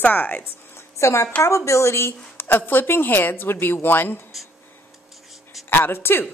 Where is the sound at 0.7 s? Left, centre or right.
Left.